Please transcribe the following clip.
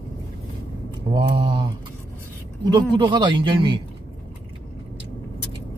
와, 꾸덕꾸덕하다 인절미.